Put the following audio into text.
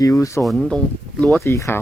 ทิวสนตรงรั้วสีขาว